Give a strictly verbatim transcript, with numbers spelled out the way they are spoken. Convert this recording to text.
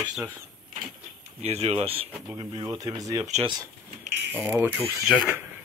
Arkadaşlar geziyorlar. Bugün bir yuva temizliği yapacağız. Ama hava çok sıcak.